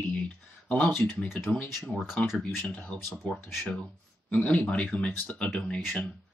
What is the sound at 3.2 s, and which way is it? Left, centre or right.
Speech, centre.